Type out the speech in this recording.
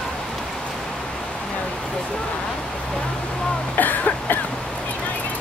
Now you take it back.